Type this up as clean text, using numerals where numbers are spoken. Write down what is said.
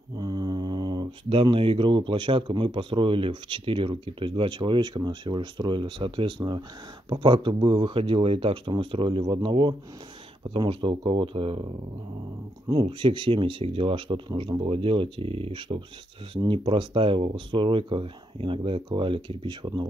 Данную игровую площадку мы построили в 4 руки, то есть два человечка нас всего лишь строили. Соответственно, по факту выходило и так, что мы строили в одного, потому что у кого-то, ну, у всех семьи, всех дела, что-то нужно было делать, и чтобы не простаивала стройка, иногда клали кирпич в одного.